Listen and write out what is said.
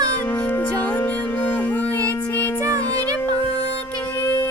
জন্ম হয়েছে যার পাকে।